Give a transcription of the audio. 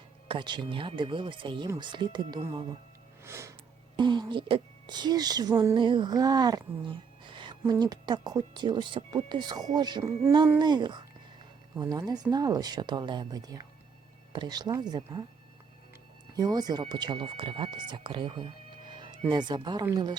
Каченя дивилося їм услід і думало: Які ж вони гарні! Мені б так хотілося бути схожим на них. Воно не знало, що то лебеді. Прийшла зима, і озеро почало вкриватися кригою. Незабаром не